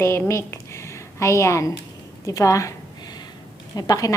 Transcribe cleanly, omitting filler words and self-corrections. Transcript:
Pandemic. Ayan, di ba? May.